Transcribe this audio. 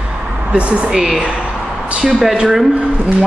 This is a 2-bedroom,